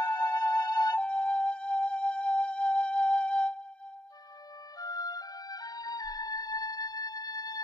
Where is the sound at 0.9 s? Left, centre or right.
Centre.